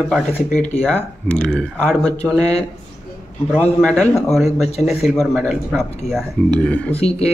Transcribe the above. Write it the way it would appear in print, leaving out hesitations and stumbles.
Participate किया। 8 बच्चों ने ब्रॉन्ज मेडल और एक बच्चे ने सिल्वर मेडल प्राप्त किया है। उसी के।